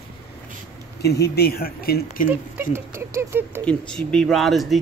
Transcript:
Can he be her? Can she be Rada's